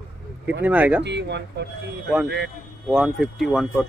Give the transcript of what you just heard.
कितने में आएगा? 140, 150, 140।